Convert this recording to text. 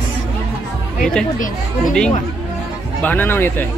Itu puding. Puding. Bahanna naon ieu teh?